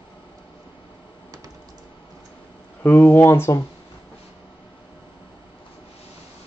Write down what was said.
Who wants them?